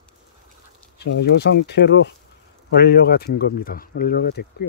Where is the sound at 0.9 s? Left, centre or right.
Left.